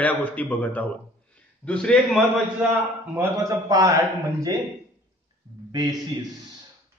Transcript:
गोष्टी बघत आहोत. दुसरी एक महत्वाचा पार्ट म्हणजे बेसिस.